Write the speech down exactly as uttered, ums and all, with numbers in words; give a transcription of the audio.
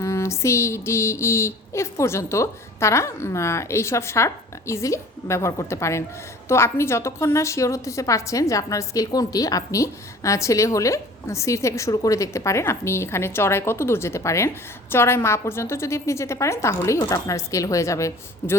C D E F পর্যন্ত, তারা এইসব শার্প ইজিলি ব্যবহার করতে পারেন। তো আপনি যতক্ষণ না শিওর হতে পারছেন যে আপনার স্কেল কোনটি, আপনি ছেলে হলে সি থেকে শুরু করে দেখতে পারেন আপনি এখানে চড়ায় কত দূর যেতে পারেন। চড়ায় মা পর্যন্ত যদি আপনি যেতে পারেন তাহলেই ওটা আপনার স্কেল হয়ে যাবে।